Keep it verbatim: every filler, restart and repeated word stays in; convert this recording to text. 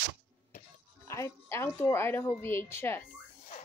I, Outdoor Idaho V H S.